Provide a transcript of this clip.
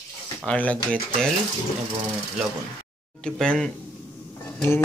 আর লাগবে তেল এবং লবণ। একটি প্যান নিয়ে।